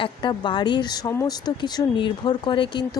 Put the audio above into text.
একটা বাড়ির সমস্ত কিছু নির্ভর করে কিন্তু।